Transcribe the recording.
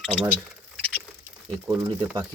আমার এই কলোনিতে পাখি।